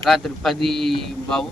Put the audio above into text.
రాత్రి 10 బావు.